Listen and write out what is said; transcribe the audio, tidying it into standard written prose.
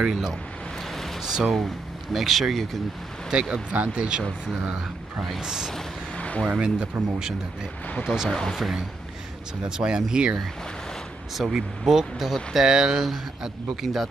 Low. So make sure you can take advantage of the price, or I mean the promotion that the hotels are offering. So that's why I'm here. So we booked the hotel at booking.